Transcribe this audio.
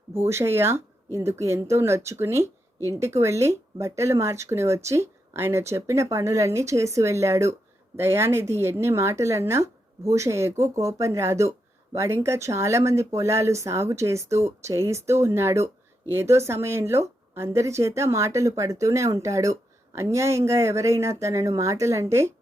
భూషయ్య ఇందుకు ఎంతో నొచ్చుకుని ఇంటికి వెళ్ళి బట్టలు మార్చుకుని వచ్చి ఆయన చెప్పిన పనులన్నీ చేసి వెళ్ళాడు. దయానిధి ఎన్ని మాటలన్నా భూషయ్యకు కోపం రాదు. వాడింకా చాలామంది పొలాలు సాగు చేస్తూ చేయిస్తూ ఉన్నాడు. ఏదో సమయంలో అందరి చేత మాటలు పడుతూనే ఉంటాడు. అన్యాయంగా ఎవరైనా తనను మాటలంటే